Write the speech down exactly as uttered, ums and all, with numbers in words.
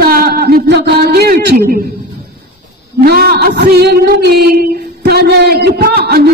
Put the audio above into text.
Nutaka lirchi na asiyang nungi tana ipa anu.